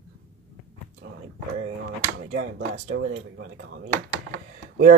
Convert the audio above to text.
Or you want to call me Dragon Blast, or whatever you want to call me. We are